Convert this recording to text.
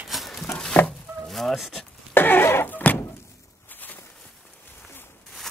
Rust.